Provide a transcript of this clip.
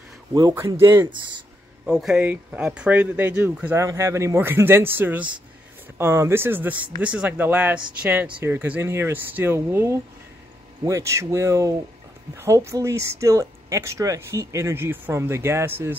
will condense. Okay, I pray that they do, because I don't have any more condensers. This is like the last chance here, because in here is steel wool, which will hopefully steal extra heat energy from the gases.